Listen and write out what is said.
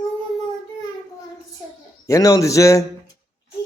தூங்கும்போது எனக்கு வந்துச்சு. என்ன வந்துச்சு?